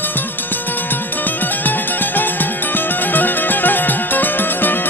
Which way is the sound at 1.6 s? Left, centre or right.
Left.